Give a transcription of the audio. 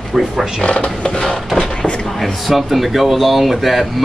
Refreshing. Thanks, guys. And something to go along with that.